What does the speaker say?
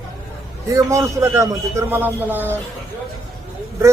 हे माणूस तुला काय म्हणते? तर मला मला ड्रेस.